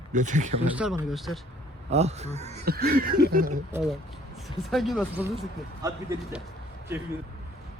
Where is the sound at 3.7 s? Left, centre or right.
Centre.